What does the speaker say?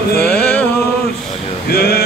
Θεός.